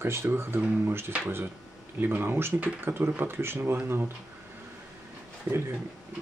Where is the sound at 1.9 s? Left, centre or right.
Right.